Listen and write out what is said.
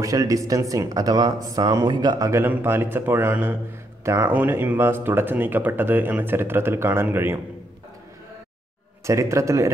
Social distancing അഥവാ സാമൂഹിക അകലം പാലിച്ചപ്പോഴാണ് താഊനു ഇംവാസ് തുടച്ചു നീക്കപ്പെട്ടത് എന്ന് ചരിത്രത്തിൽ കാണാൻ കഴിയും. ചരിത്രത്തിൽ.